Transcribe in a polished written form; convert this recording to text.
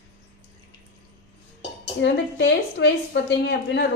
இது வந்து taste wise பார்த்தீங்க அப்படின்னா.